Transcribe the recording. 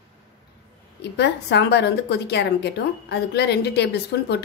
இப்போ சாம்பார் வந்து கொதிக்க ஆரம்பிக்கட்டும். அதுக்குள்ளே 2 டேபிள் ஸ்பூன்.